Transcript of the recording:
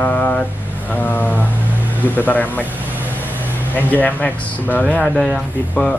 Jupiter MX NJMX. Sebenarnya ada yang tipe